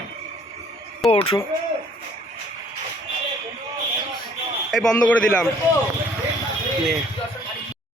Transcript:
ওঠো, এই বন্ধ করে দিলাম। নে।